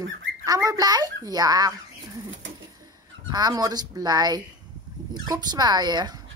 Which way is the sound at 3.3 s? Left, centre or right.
Centre.